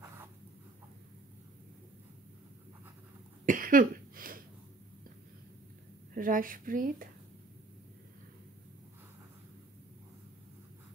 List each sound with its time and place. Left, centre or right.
3.4 s cough: right
6.1 s speech: right